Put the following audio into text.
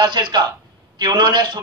Classes का कि उन्होंने।